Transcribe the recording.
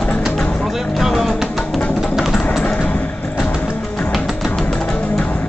Sounds like a cowbell.